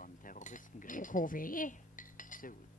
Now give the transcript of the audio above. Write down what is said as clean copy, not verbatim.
Terroristen MKW? Seoul.